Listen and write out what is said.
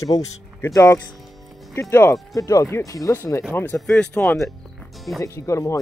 Good dogs. Good dog. Good dog. You actually listened that time. It's the first time that he's actually got him behind.